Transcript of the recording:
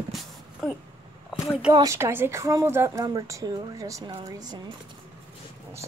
Oh my gosh, guys, I crumbled up number 2 for just no reason.